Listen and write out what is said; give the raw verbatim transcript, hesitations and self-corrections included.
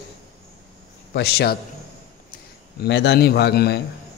पश्चात मैदानी भाग में।